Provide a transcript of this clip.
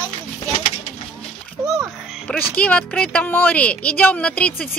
Прыжки в открытом море. Идем на 30.